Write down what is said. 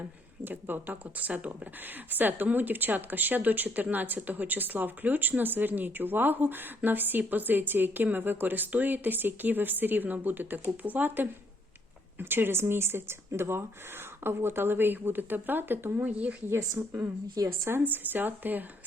Якби отак от все добре. Все, тому, дівчатка, ще до 14 числа включно зверніть увагу на всі позиції, якими ви користуєтесь, які ви все рівно будете купувати через місяць-два. От, але ви їх будете брати, тому їх є сенс взяти.